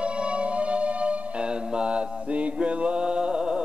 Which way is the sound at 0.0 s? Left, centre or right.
Right.